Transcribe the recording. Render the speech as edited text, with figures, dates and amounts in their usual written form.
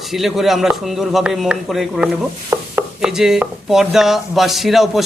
শিলে করে আমরা সুন্দরভাবে মোম করে করে নেব। এই যে পর্দা বা শিরা।